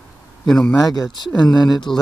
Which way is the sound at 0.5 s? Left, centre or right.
Centre.